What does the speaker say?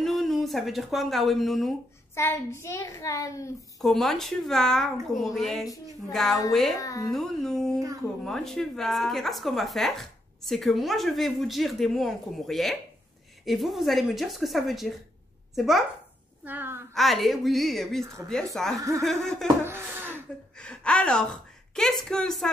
Nounou, ça veut dire quoi, Ngawe Nounou? Ça veut dire Comment tu vas en comorien? Ngawe Nounou, comment tu vas? Ce qu'on va faire, c'est que moi je vais vous dire des mots en comorien et vous, vous allez me dire ce que ça veut dire. C'est bon? Ah. Allez, oui, c'est trop bien ça. Alors, qu'est-ce que ça